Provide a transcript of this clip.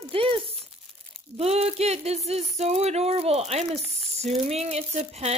This! Look at this, is so adorable. I'm assuming it's a pen.